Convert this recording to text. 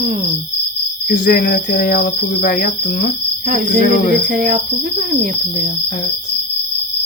Üzerine de tereyağlı pul biber yaptın mı? Çok güzel Ha, üzerine bir de oluyor. tereyağı pul biber mi yapılıyor? Evet.